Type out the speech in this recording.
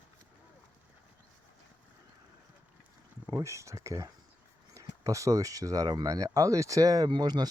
Ось таке пасовище зараз в мене. Але це можна.